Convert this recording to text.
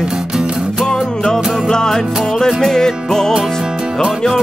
Fond of the blindfolded meatballs on your.